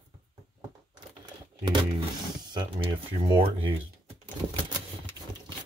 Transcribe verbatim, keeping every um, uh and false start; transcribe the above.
He sent me a few more. He's